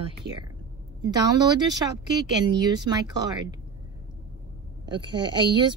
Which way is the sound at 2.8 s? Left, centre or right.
Centre.